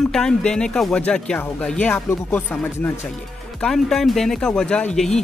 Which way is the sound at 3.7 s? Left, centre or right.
Centre.